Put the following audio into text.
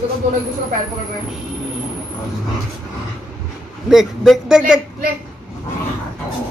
देखो दोनों एक दूसरे का पैर पकड़ रहे हैं। देख देख देख देख ले।